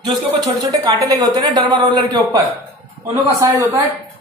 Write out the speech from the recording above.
जो उसके ऊपर छोटे छोटे कांटे लगे होते हैं ना डर्मा रोलर के ऊपर, उनका साइज होता है।